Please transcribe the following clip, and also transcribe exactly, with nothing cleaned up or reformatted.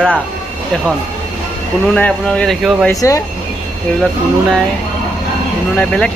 এখন কোনো নাই, আপোনালোকে দেখিব পাৰিছে, এইবিলাক কোনো নাই, কোনো নাই বেলেগ।